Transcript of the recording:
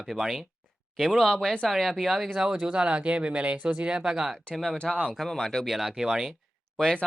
ဖြစ်ပါတယ်။ဂိမ်းမတို့ဟာပွဲစားရ PR ကစားဖို့ကြိုးစားလာခဲ့ပေမဲ့လည်းဆိုစီဒက်ဘက်ကထင်မှတ်မထားအောင်ခက်မမာတုတ်ပြန်လာခဲ့ပါတယ်။ပွဲစ